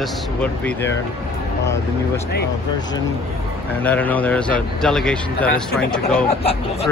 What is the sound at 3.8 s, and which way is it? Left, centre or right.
Speech, centre.